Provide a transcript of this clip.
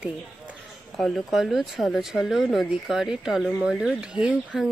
কলকল ছল ছল নদী করে টলমল, ঢেউ ভাঙে।